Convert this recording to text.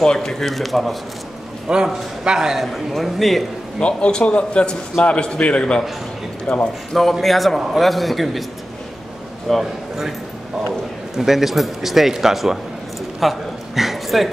Poikki 10 panos. On vähän enemmän. Mulla on niin. No onks sulla, tiedätkö, mä pystyn 50 pelaamaan. No ihan sama. Otetaan se 10 sitten. Joo. Mutta entäs mä steikkaan sua? Häh? Steak.